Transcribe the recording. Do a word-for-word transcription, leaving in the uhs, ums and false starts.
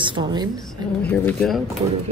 Fine. So here we go, quarter of